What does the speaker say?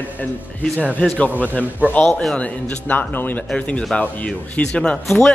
And he's gonna have his girlfriend with him. We're all in on it and just not knowing that everything's about you. He's gonna flip.